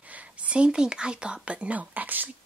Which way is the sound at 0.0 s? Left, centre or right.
Centre.